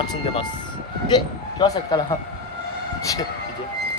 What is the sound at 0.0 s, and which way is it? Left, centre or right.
Speech, centre.